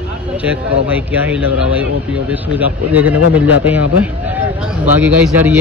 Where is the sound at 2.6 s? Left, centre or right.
Centre.